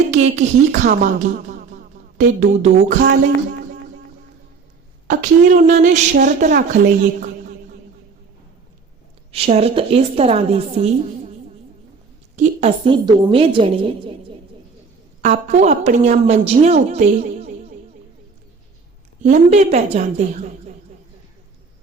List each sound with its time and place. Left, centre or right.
0.1 s a woman's voice: right
5.1 s a woman's voice: right
9.3 s a woman's voice: right
12.4 s a woman's voice: right
15.2 s a woman's voice: right
19.2 s a woman's voice: right